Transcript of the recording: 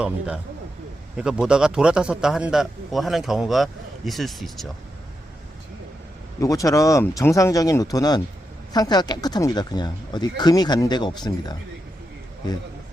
겁니다. 그러니까 보다가 돌아다섰다 한다고 하는 경우가 있을 수 있죠. 요거처럼 정상적인 로터는 상태가 깨끗합니다. 그냥 어디 금이 가는 데가 없습니다. 예.